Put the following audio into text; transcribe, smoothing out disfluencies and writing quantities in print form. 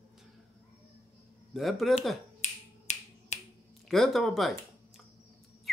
Né, Preta? Canta, papai.